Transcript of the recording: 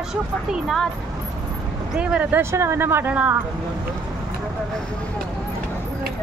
ಪಶುಪತಿನಾಥ್ ದೇವರ ದರ್ಶನವನ್ನು ಮಾಡೋಣ.